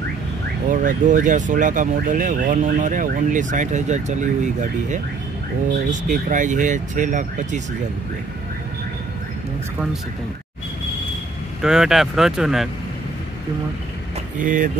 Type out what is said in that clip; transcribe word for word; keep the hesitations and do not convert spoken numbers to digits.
और दो हज़ार सोलह का मॉडल है, वन ओनर है, ओनली साठ हज़ार चली हुई गाड़ी है। वो उसकी प्राइस है छः लाख पच्चीस हज़ार रुपये। नेक्स्ट कौन सी? Toyota Fortuner. ये।